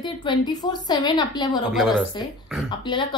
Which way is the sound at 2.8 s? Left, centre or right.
Centre.